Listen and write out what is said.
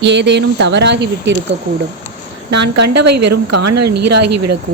ஏதேனும் தவறாகி விட்டிருக்கக்கூடும். நான் கண்டவை வெறும் கானல் நீராகிவிடக்கூடும்.